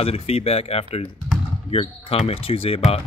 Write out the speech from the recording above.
Positive feedback after your comments Tuesday about